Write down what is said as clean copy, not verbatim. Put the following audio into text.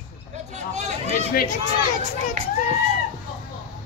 Mitch, Mitch. Catch, catch, catch.